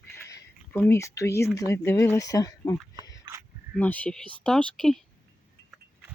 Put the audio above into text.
По місту їздила, дивилася. О, наші фісташки.